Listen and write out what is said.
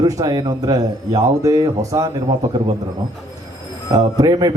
ಅದೃಷ್ಟ ಏನು ಅಂದರೆ, ಯಾವುದೇ ಹೊಸ ನಿರ್ಮಾಪಕರು ಬಂದ್ರು ಪ್ರೇಮೆ.